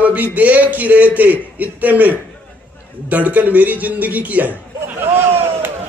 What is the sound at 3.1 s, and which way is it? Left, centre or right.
A man's voice, right.